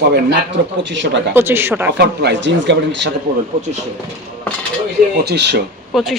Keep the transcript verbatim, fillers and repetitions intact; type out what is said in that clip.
পাবেন মাত্র পঁচিশশো টাকা। পঁচিশশো টাকা। Offer price, jeans গ্যাবার্ডিনের সাথে পড়বেন পঁচিশশো, পঁচিশশো। পঁচিশশো।